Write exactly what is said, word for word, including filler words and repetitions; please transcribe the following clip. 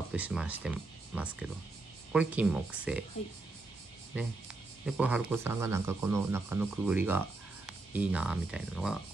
ップしましてますけど、これ金木犀。はい。ね。で、これ春子さんがなんかこの中のくぐりがいいなみたいなのが。